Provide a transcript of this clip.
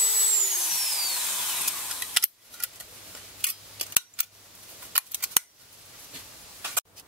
(no speech)